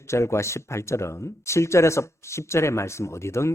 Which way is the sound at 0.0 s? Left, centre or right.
Left.